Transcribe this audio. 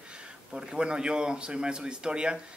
Porque bueno, yo soy maestro de historia.